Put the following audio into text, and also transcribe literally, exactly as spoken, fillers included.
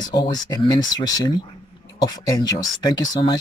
Always a ministration of angels. Thank you so much.